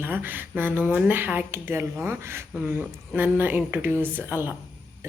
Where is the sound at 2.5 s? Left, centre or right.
Centre.